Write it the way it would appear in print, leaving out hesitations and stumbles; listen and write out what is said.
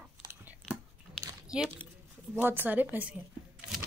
ये बहुत सारे पैसे हैं।